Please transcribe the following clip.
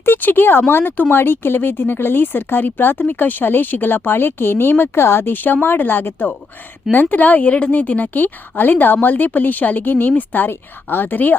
ಇತ್ತೀಚೆಗೆ ಅಮಾನತು ಮಾಡಿ ಕೆಲವೇ ದಿನಗಳಲ್ಲಿ ಸರ್ಕಾರಿ ಪ್ರಾಥಮಿಕ ಶಾಲೆ ಶಿಗಲಪಾಳ್ಯಕ್ಕೆ ನೇಮಕ ಆದೇಶ ಮಾಡಲಾಗಿತ್ತು. ನಂತರ ಎರಡನೇ ದಿನಕ್ಕೆ ಅಲ್ಲಿಂದ ಮಲ್ದೇಪಲ್ಲಿ ಶಾಲೆಗೆ ನೇಮಿಸುತ್ತಾರೆ. ಆದರೆ